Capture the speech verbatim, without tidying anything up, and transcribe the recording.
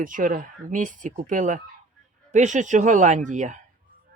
Вчора в місті купила, пишуть, що Голландія.